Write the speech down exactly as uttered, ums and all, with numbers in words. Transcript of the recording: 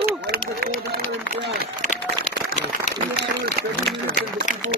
I am the co-driver Imtiaz. Two hours, thirty minutes and fifty-four.